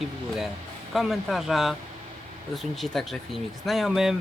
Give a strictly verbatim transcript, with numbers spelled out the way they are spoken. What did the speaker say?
W górę, komentarza. Udostępnijcie także filmik znajomym.